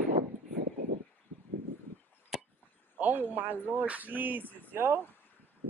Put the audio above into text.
Oh my Lord Jesus, yo.